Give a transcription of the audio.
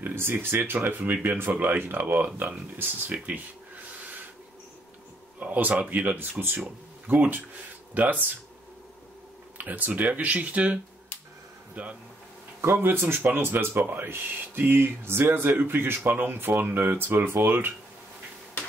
Ich sehe schon Äpfel mit Birnen vergleichen, aber dann ist es wirklich außerhalb jeder Diskussion. Gut, das zu der Geschichte. Dann kommen wir zum Spannungsmessbereich. Die sehr, sehr übliche Spannung von 12 Volt.